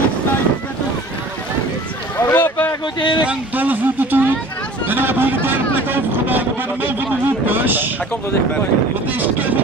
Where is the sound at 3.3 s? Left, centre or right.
Right.